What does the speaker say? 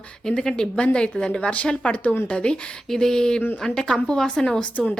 ఎందుకంటే ఇబ్బంది అవుతుందండి, వర్షాలు పడుతూ ఉంటుంది. ఇది అంటే కంపు వాసన వస్తూ ఉంటుంది.